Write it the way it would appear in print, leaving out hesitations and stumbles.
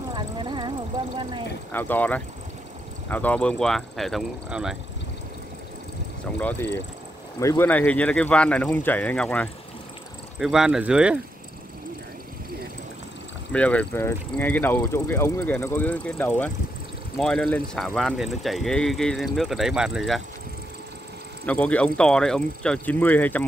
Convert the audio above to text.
Lần rồi đó hả, hồ bơm qua này. Ao to đấy. Ao to bơm qua hệ thống ao này. Xong đó thì mấy bữa nay hình như là cái van này nó không chảy này Ngọc này. Cái van ở dưới ấy. Bây giờ phải ngay cái đầu chỗ cái ống cái kìa nó có cái đầu ấy. Moi nó lên xả van thì nó chảy cái nước ở đáy bạt này ra. Nó có cái ống to đấy, ống cho 90 hay 100.